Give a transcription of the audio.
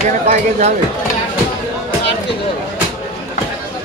এখানে কয় কেজি হবে? 8 কেজি হবে।